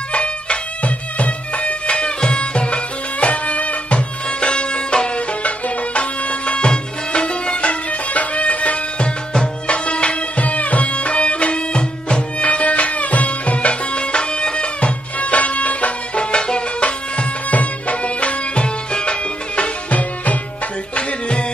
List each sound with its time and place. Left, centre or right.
0.1 s music: left
16.2 s music: left
16.8 s music: left
20.9 s music: left